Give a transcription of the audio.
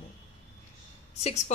6.